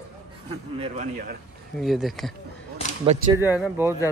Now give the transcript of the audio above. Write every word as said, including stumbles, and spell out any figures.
मेहरबानी यार। ये देखें, बच्चे जो है ना बहुत ज़्यादा।